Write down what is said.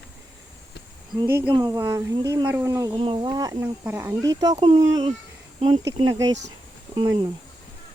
Hindi gumawa, hindi marunong gumawa ng paraan. Dito ako muntik na, guys, umano.